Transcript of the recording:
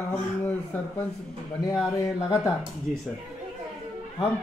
हम सरपंच बने आ रहे हैं लगातार। जी सर। हम।